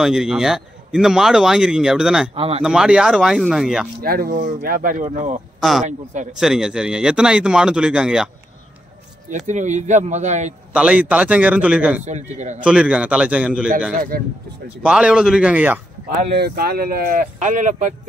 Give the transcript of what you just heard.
வாங்கியிருக்கீங்க. இந்த மாடு வாங்கியிருக்கீங்க அப்படிதானே? ஆமா. இந்த மாடு யாரு வாங்கியிருந்தாங்கய்யா? யாரு வியாபாரி ஒன்று வாங்கி கொடுத்தாரு. சரிங்க சரிங்க. எத்தனை ஐத்து மாடுன்னு சொல்லியிருக்காங்கய்யா? எத்தனை இதுதான் மொதல் தலைச்சங்கர்னு சொல்லியிருக்காங்க. சொல்லிட்டுக்கிறாங்க. சொல்லியிருக்காங்க, தலைச்சங்கர்னு சொல்லியிருக்காங்க. பால் எவ்வளோ சொல்லியிருக்காங்க ஐயா? பால் காலையில 10.